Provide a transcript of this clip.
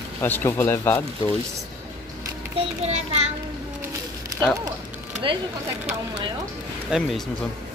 Acho que eu vou levar dois. Tem que levar um do... Então, veja quanto é que tá o maior. É mesmo, vamos.